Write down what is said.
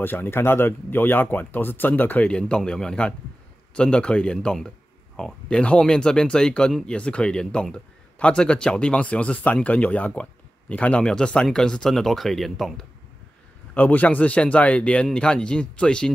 小，你看它的油压管都是真的可以联动的，有没有？你看，真的可以联动的，哦，连后面这边这一根也是可以联动的。它这个角地方使用是3根油压管，你看到没有？这3根是真的都可以联动的，而不像是现在连你看已经最新。